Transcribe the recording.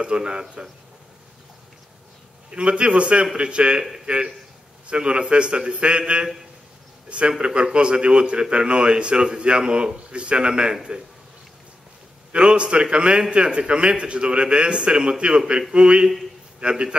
Donata. Il motivo semplice è che, essendo una festa di fede, è sempre qualcosa di utile per noi se lo viviamo cristianamente. Però storicamente, anticamente ci dovrebbe essere un motivo per cui gli abitanti